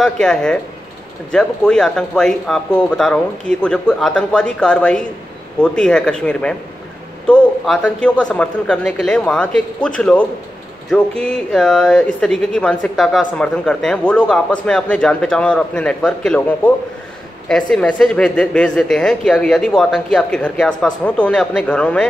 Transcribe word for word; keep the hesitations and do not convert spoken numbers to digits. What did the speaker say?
क्या है, जब कोई आतंकवादी, आपको बता रहा हूँ कि ये को जब कोई आतंकवादी कार्रवाई होती है कश्मीर में, तो आतंकियों का समर्थन करने के लिए वहाँ के कुछ लोग जो कि इस तरीके की मानसिकता का समर्थन करते हैं, वो लोग आपस में अपने जान पहचान और अपने नेटवर्क के लोगों को ऐसे मैसेज भेज दे, भेज देते हैं कि अगर यदि वो आतंकी आपके घर के आसपास हों तो उन्हें अपने घरों में।